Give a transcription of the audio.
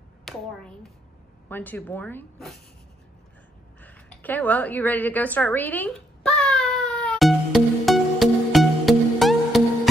Boring. One too boring? Okay, well, you ready to go start reading? Bye!